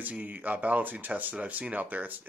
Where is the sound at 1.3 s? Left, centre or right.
Right.